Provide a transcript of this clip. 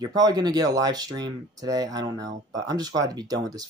You're probably going to get a live stream today. I don't know. But I'm just glad to be done with this.